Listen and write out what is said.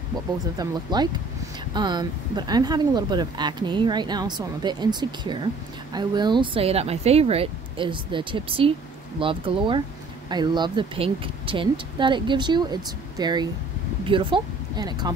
What both of them look like. But I'm having a little bit of acne right now, so I'm a bit insecure. I will say that my favorite is the Typsy Love Galore. I love the pink tint that it gives you. It's very beautiful and it